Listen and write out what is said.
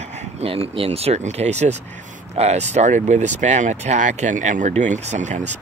In certain cases, started with a spam attack and we're doing some kind of